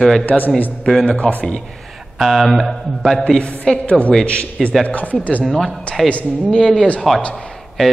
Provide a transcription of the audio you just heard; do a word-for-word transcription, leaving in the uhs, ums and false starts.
So it doesn't burn the coffee. Um, but the effect of which is that coffee does not taste nearly as hot.